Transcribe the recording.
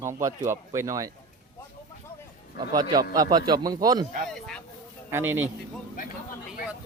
ของปอจวบไปหน่อย ปอจวบเมืองพ้น อันนี้นี่